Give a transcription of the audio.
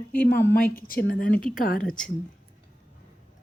ఈ మా అమ్మాయికి చిన్నదానికి కారు వచ్చింది.